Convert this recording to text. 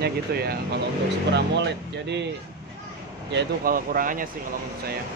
Gitu ya kalau untuk Super AMOLED. Jadi ya itu kalau kurangannya sih kalau menurut saya.